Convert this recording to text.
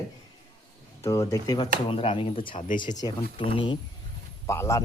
তো দেখতেই পাচ্ছ বন্ধুরা, আমি কিন্তু ছাদে এসেছি। এখন টুনি পালা।